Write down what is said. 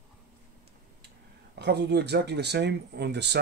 I have to do exactly the same on the